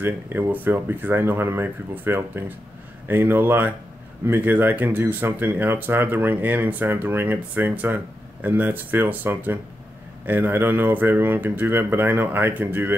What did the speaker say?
It will feel, because I know how to make people feel things. Ain't no lie. Because I can do something outside the ring and inside the ring at the same time. And that's feel something. And I don't know if everyone can do that, but I know I can do that.